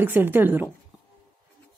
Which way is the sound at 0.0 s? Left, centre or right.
Right.